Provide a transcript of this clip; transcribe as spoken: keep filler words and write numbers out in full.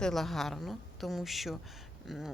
Гарно, тому що.